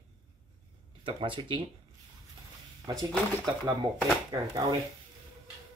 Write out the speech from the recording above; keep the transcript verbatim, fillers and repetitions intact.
Tiếp tục mã số chín. Mã số chín tiếp tục là một cái cần câu đây.